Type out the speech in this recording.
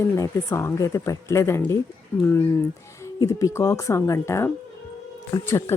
నేనైతే సాంగ్ అయితే పెట్టలేదండి. ఇది పికాక్ సాంగ్ అంట. చక్కగా.